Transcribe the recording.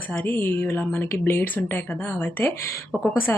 ఇలా మనకి బ్లేడ్స్ ఉంటాయి కదా, అవైతే ఒక్కొక్కసారి.